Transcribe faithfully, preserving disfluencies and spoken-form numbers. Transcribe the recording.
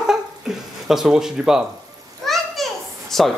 That's for washing your bum. What's this? Soap.